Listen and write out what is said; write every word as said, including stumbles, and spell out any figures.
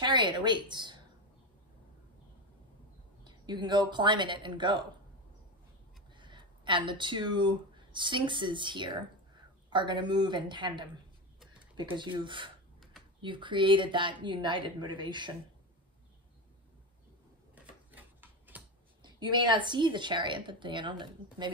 Chariot awaits. You can go climb in it and go. And the two sphinxes here are going to move in tandem because you've you've created that united motivation. You may not see the chariot, but you know, maybe.